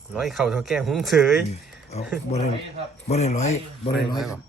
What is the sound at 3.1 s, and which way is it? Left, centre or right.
Speech, left.